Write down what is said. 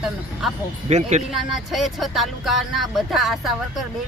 તમે આપો. બેન, એ વિનાના છ છ તાલુકાના બધા આશા વર્કર.